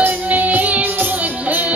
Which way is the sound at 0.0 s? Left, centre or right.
Right.